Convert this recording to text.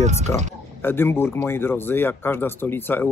Dziecka. Edynburg, moi drodzy, jak każda stolica